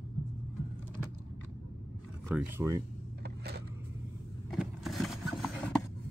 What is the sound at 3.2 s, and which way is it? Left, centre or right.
Vehicle, right.